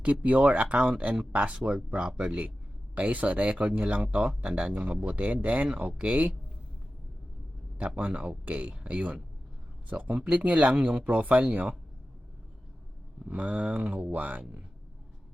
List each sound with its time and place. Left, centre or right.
0.0 s speech: right
5.0 s speech: right
7.8 s speech: right
13.2 s speech: right